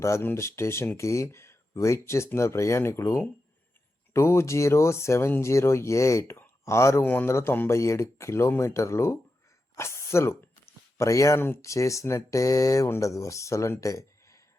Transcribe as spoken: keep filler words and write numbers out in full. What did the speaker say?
రాజమండ్రి స్టేషన్కి వెయిట్ చేస్తున్న ప్రయాణికులు. Two zero seven zero eight, ఆరు వందల తొంభై ఏడు కిలోమీటర్లు అస్సలు ప్రయాణం చేసినట్టే ఉండదు అస్సలంటే.